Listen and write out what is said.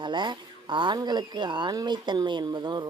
அதனால் ஆண்களுக்கு ஆண்மைத்தன்மை என்பதும்.